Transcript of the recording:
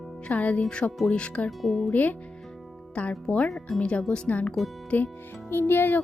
সারাদিন সব পরিষ্কার করে তারপর আমি যাব স্নান করতে। ইন্ডিয়ায়।